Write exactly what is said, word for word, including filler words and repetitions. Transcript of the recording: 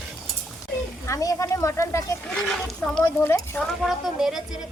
আমি এখানে মটনটাকে কুড়ি মিনিট সময় ধরে অনবরত নেড়ে চেড়ে।